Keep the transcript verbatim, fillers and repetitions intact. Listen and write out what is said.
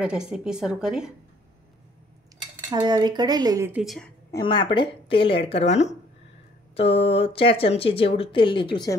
Recipe શરૂ કરીએ. હવે આવી કઢાઈ લઈ લીધી છે, એમાં આપણે તેલ એડ કરવાનું. તો ચાર ચમચી જેવડું તેલ લીધું છે.